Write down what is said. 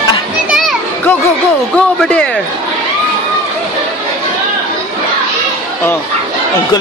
Ah, go, go, go! Go over there! Oh, ang galing.